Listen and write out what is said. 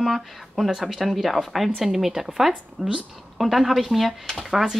Und das habe ich dann wieder auf 1 cm gefalzt. Und dann habe ich mir quasi